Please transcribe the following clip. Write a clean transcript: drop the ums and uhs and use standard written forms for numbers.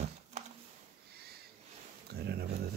I don't know whether